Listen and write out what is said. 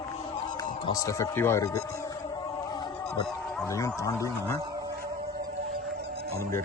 Cost எஃபெக்டிவாக இருக்குது. But அதையும் தாண்டி நம்ம அதனுடைய